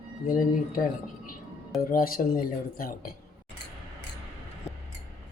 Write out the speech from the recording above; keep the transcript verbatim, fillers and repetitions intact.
ഇതിലിനി ഇട്ട് ഇളക്കി ഒരു പ്രാവശ്യം ഒന്ന് എല്ലായിടത്താവട്ടെ.